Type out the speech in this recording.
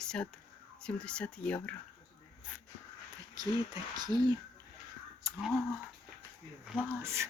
70 євро. Такі, такі. О, клас.